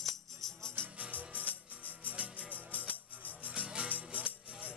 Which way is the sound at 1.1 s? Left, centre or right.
Left.